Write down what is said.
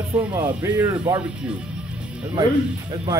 From Bay Area Barbecue. That's my.